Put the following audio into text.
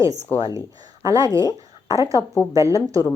వేసుకోవాలి. అలాగే అరకప్పు బెల్లం తురుము.